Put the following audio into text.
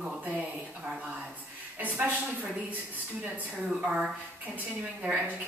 Day of our lives, especially for these students who are continuing their education.